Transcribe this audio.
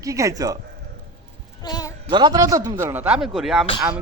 কি খাইছ? ধরো তো তুমি ধরো না, আমি করি, আমি।